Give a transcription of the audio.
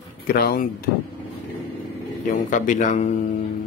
Ground. Yung kabilang